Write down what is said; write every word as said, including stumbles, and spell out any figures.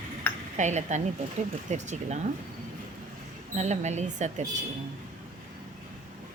கையில் தண்ணி தொட்டு இப்படி தெரிச்சிக்கலாம். நல்லா மெலிசாக தெரிச்சிக்கலாம்.